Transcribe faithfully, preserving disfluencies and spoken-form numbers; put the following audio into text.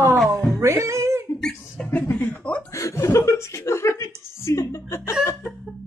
Oh, really? What? That was crazy.